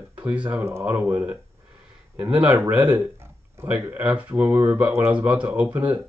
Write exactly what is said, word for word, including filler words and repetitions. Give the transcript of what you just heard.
Please have an auto in it. And then I read it, like after when we were about when I was about to open it.